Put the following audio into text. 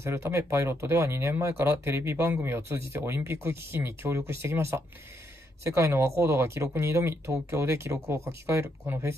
せるため、パイロットでは2年前からテレビ番組を通じてオリンピック基金に協力してきました。世界の若人が記録に挑み、東京で記録を書き換える。このフェス。